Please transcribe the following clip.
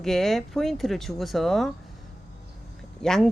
개 포인트를 주고서 양.